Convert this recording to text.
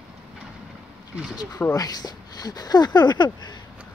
Jesus Christ.